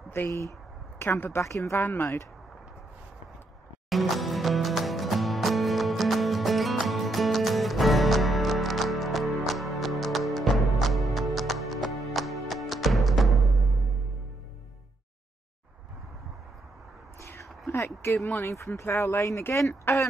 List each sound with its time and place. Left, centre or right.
0.9 s a woman's voice: left
1.8 s speech: left
3.9 s music: centre
17.6 s a sound: left
18.4 s speech: left
19.7 s speech: left